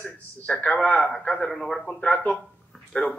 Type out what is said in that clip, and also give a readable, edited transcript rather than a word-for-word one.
Se acaba de renovar contrato, pero.